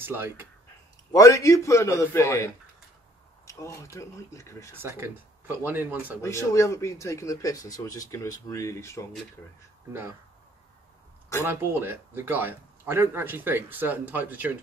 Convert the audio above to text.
Like. Why don't you put another bit in? Oh, I don't like licorice. Second. Put one in one side. Are you sure we haven't been taking the piss and someone's just giving us really strong licorice? No. When I bought it, the guy, I don't actually think certain types of chewing